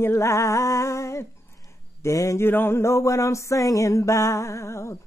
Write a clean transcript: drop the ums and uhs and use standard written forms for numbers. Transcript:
Your life, then you don't know what I'm singing about.